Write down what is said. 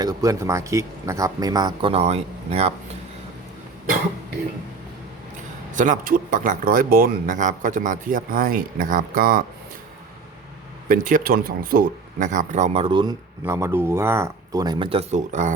กับเพื่อนสมาชิกนะครับ ไม่มากก็น้อยนะครับ สำหรับชุดปักหลักร้อยบนนะครับ ก็จะมาเทียบให้นะครับ ก็ เป็นเทียบชน2สูตรนะครับ เรามารุ้นเรามาดูว่าตัวไหนมันจะสูตร